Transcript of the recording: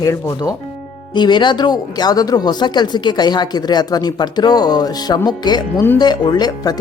ಹೇಳ್ಬೋದು. ನೀವೇನಾದರೂ ಯಾವುದಾದ್ರೂ ಹೊಸ ಕೆಲಸಕ್ಕೆ ಕೈ ಹಾಕಿದರೆ ಅಥವಾ ನೀವು ಪಡ್ತಿರೋ ಶ್ರಮಕ್ಕೆ ಮುಂದೆ ಒಳ್ಳೆ.